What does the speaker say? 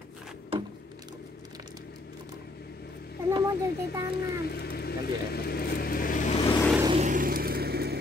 Karena mau cuci tangan. Nanti ya.